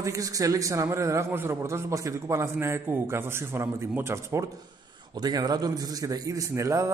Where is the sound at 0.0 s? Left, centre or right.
Right.